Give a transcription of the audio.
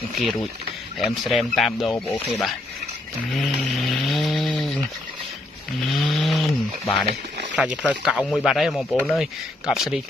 គេរួចអែមស្រែមតាមដងបងប្អូនគ្នាបាទ។ បាទនេះខ្លាចជាផ្លូវកោងមួយបាត់ហើយបងប្អូនអើយកប់សេរី។